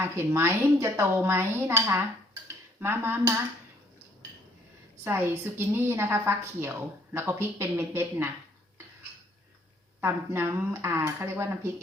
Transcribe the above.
เห็นไหมมันจะโตไหมนะคะ มามามา ใส่ซูกินี่นะคะ ฟักเขียว แล้วก็พริกเป็นเม็ดๆนะ ตำน้ำเขาเรียกว่าน้ำพริก